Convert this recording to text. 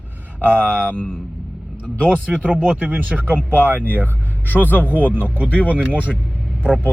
Досвід роботи в інших компаніях, що завгодно, куди вони можуть пропонувати.